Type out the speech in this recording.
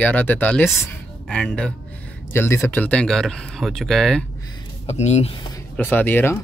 11:43 and जल्दी सब चलते हैं घर। हो चुका है अपनी प्रसाद ये रहा।